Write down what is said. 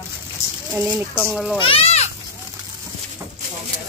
อันนี้นี่กล่องละ 100